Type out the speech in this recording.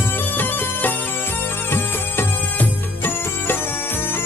(no speech)